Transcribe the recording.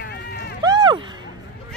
Woo!